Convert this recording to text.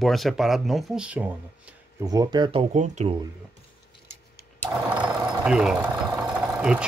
Borne separado não funciona. Eu vou apertar o controle. E ó, eu